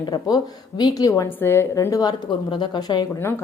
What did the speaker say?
Weekly once 2 வாரத்துக்கு ஒரு முறை தான் கஷாயம் குடிக்கணும்.